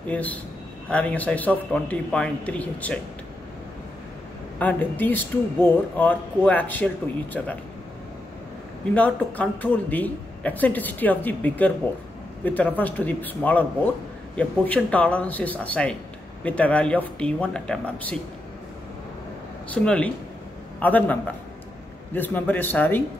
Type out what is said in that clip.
is having a size of 20.3 H8, and these two bore are coaxial to each other. In order to control the eccentricity of the bigger bore with reference to the smaller bore, a position tolerance is assigned with a value of T1 at MMC. Similarly, other member, this member is having